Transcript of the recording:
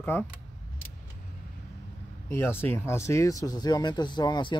Acá. Y así sucesivamente se van haciendo.